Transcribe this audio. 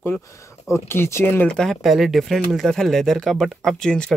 आपको की चेन मिलता है, पहले डिफरेंट मिलता था लेदर का, बट अब चेंज कर।